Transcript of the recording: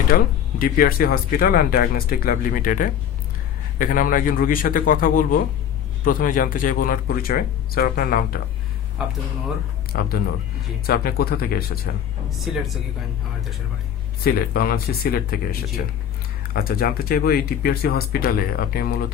Hospital, DPRC hospital and diagnostic lab লিমিটেডে। এখানে আমরা একজন রোগীর সাথে কথা বলবো। প্রথমে জানতে চাইবো ওনার পরিচয়। স্যার, আপনার নামটা? আব্দুল নূর। আব্দুল নূর। জি। স্যার, আপনি কোথা থেকে এসেছেন? সিলেট জকিগঞ্জ, আমার দেশের বাড়ি। সিলেট, বাংলাদেশের সিলেট থেকে এসেছেন। আচ্ছা, জানতে চাইবো এই ডিপিআরসি হসপিটালে আপনি মূলত